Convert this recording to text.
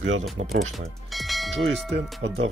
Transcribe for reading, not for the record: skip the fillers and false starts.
Взглядов на прошлое. Джо и Стэн, отдав